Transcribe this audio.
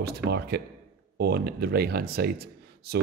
To market on the right hand side. So